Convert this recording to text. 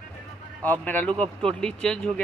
अब मेरा लुक अब टोटली चेंज हो गया।